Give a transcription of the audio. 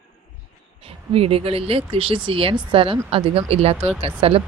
വീടുകളിൽ കൃഷി ചെയ്യാൻ സ്ഥലം അധികം ഇല്ലാത്തവർക്ക്, സ്ഥല